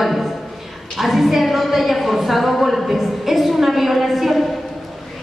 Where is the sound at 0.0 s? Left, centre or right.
Centre.